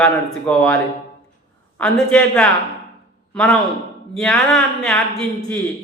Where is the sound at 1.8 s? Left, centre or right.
Centre.